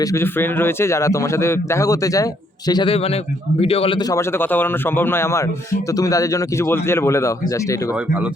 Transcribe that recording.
বেশ কিছু ফ্রেন্ড রয়েছে যারা তোমার সাথে দেখা করতে চায়, সেই সাথে মানে ভিডিও কলে তো সবার সাথে কথা বলানো সম্ভব নয় আমার, তো তুমি তাদের জন্য কিছু বলতে চাইলে বলে দাও, জাস্ট এইটুকু। সবাই ভালো।